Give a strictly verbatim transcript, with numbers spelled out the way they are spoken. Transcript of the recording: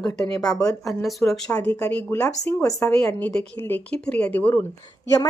घटनेबाबत अन्न सुरक्षा अधिकारी गुलाबसिंग वसावे यांनी देखील लेखी फिर्यादीवरून एम.